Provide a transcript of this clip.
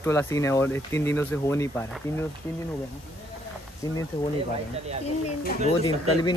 वाला सीन है और 3 दिनों से हो नहीं पा रहा है। 3 दिन हो गए ना, 3 दिन से हो नहीं पा रहा है। 3 दिन। 2 दिन कल भी।